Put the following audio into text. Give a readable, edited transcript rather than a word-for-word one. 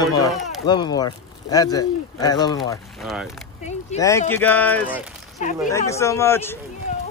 Bit more. A little bit more. That's it. All right, a little bit more. All right. Thank you. Thank you guys. Thank you so much.